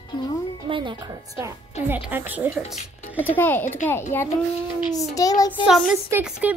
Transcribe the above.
No. My neck hurts. My neck actually hurts. It's okay. It's okay. You have to stay like this. Some mistakes get